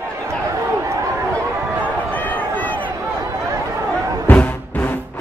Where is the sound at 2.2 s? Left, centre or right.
Left.